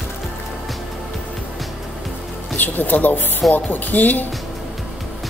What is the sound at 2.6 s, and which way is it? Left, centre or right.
Speech, left.